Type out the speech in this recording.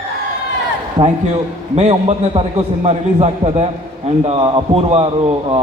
Thank you. May 9ನೇ ತಾರೀಕು cinema release ಆಗ್ತದೆ. And ಅಪೂರ್ವ ಅವರು.